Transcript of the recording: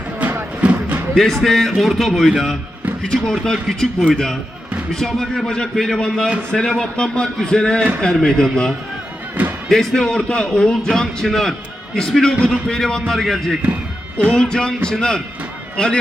Deste orta boyla, küçük orta küçük boyda. Müsabaka yapacak pehlivanlar selevatlanmak üzere er meydanına. Deste orta Oğulcan Çınar. İsmini okudum pehlivanlar gelecek. Oğulcan Çınar, Ali.